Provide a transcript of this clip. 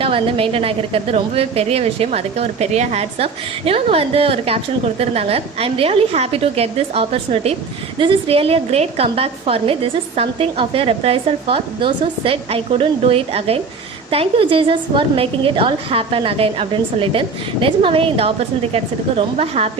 வந்து மெயின்டைன் ஆகியிருக்கிறது ரொம்பவே பெரிய விஷயம். அதுக்கு ஒரு பெரிய ஹேட்ஸ் ஆஃப். இவங்க வந்து ஒரு கேப்ஷன் கொடுத்துருந்தாங்க. "I am really happy to get this opportunity. This is really a great comeback for me. This is something of a reprisal for those who said I couldn't do it again. Thank you, Jesus, for making it all happen again" அப்படின்னு சொல்லிட்டு, நிஜமாவே இந்த opportunity கிடைச்சதுக்கு ரொம்ப happy.